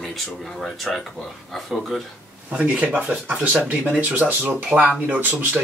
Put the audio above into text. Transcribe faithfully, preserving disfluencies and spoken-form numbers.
Make sure we're on the right track, but I feel good. I think you came after after seventeen minutes. Was that sort of plan, you know, at some stage?